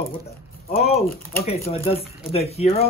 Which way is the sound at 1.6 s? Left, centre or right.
Centre.